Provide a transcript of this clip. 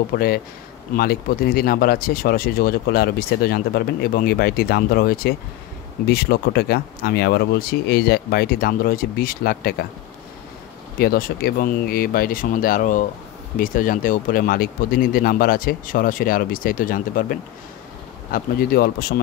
উপরে মালিক প্রতিনিধি নাম্বার আছে, সরাসরি যোগাযোগ করলে আরও বিস্তারিত জানতে পারবেন। এবং এই বাড়িটির দাম ধরা হয়েছে 20 লক্ষ টাকা। আমি আবারও বলছি, এই বাড়িটির দাম ধরা হয়েছে 20 লাখ টাকা। প্রিয় দর্শক, এবং এই বাড়িটির সম্বন্ধে আরও বিস্তারিত জানতে উপরে মালিক প্রতিনিধি নাম্বার আছে, সরাসরি আরও বিস্তারিত জানতে পারবেন। আপনি যদি অল্প সময়।